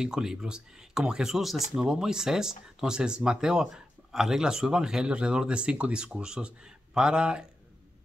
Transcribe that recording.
Cinco libros. Como Jesús es nuevo Moisés, entonces Mateo arregla su evangelio alrededor de cinco discursos para